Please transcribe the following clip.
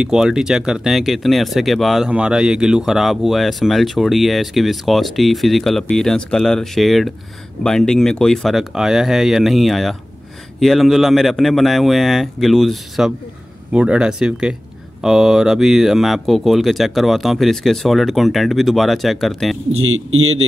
Quality check करते हैं कि इतने अरसे के बाद हमारा ये ग्लू ख़राब हुआ है, स्मेल छोड़ी है, इसकी viscosity, physical appearance, colour, shade, binding में कोई फ़र्क आया है या नहीं आया। ये अल्हम्दुलिल्लाह मेरे अपने बनाए हुए हैं ग्लूज़ सब वुड एडहेसिव के, और अभी मैं आपको खोल के चेक करवाता हूँ, फिर इसके सॉलिड कंटेंट भी दोबारा चेक करते हैं। जी ये।